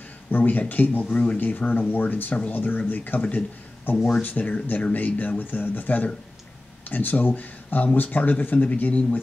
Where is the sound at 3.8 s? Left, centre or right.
Left.